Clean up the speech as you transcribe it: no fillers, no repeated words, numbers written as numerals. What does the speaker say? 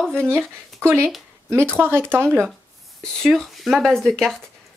Venir coller mes trois rectangles sur ma base de cartes.